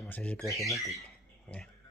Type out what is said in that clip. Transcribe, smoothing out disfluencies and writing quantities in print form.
Mas se crece multiple.